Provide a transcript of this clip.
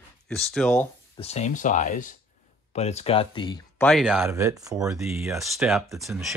is still the same size, but it's got the bite out of it for the step that's in the